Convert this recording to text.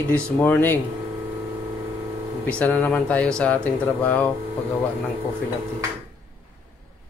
This morning, umpisa na naman tayo sa ating trabaho, paggawa ng coffee latte.